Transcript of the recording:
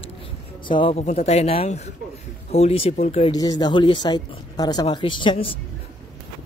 So, pupunta tayo ng Holy Sepulchre. This is the holiest site para sa mga Christians.